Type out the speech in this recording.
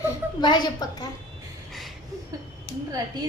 Bye చెప్పక్క. Tea.